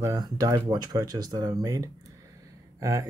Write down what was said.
Dive watch purchase that I've made.